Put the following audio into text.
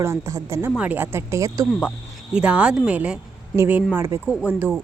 ಅಂತಹದ್ದನ್ನು ಮಾಡಿ ಆ ತಟ್ಟೆಯ ತುಂಬ. ಇದಾದ ಮೇಲೆ ನೀವೇನು ಮಾಡಬೇಕು, ಒಂದು.